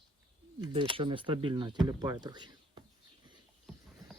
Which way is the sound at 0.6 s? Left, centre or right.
Centre.